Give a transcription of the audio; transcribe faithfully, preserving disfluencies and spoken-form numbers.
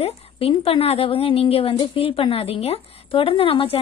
Win பண்ணாதவங்க நீங்கள் வந்து ஃபீல் பண்ணாதீங்க. தொடர்ந்து நம்ம.